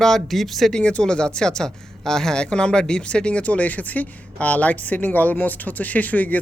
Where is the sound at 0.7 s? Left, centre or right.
Left.